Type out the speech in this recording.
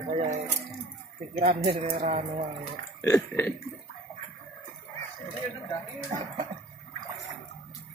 Kaya pikirannya ora anu.